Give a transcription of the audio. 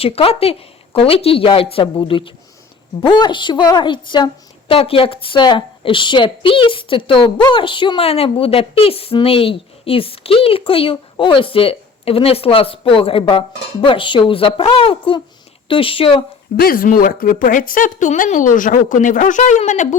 Чекати, коли ті яйця будуть. Борщ вариться, так як це ще піст, то борщ у мене буде пісний із кількою. Ось внесла з погреба борщову заправку, то що без моркви по рецепту минулого ж року не врожай у мене був.